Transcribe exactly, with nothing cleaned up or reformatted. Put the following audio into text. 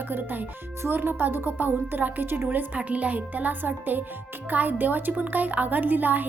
करत आहे. सुवर्ण पादुका पाहून तर राकेशचे डोळेच फाटलेले आहेत. त्याला असं वाटते की काय देवाची पण काय आगाध लीला आहे.